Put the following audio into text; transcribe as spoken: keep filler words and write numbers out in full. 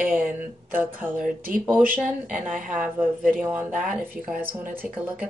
In the color Deep Ocean, and I have a video on that if you guys want to take a look at.